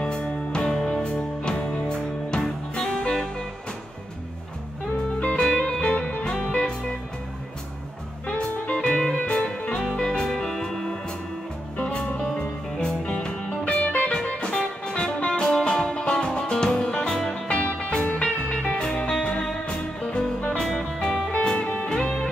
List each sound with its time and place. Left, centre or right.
0.0 s music: left
4.9 s music: left
5.4 s music: centre
5.7 s music: left
8.3 s music: left
11.8 s music: left